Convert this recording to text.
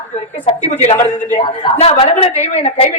வரைக்கும் சக்தி பூஜையில் அமர்ந்திருந்தேன். நான் வணங்குன தெய்வம் என்ன கை.